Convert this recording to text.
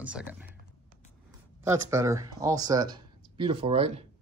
One second. That's better. All set. It's beautiful, right?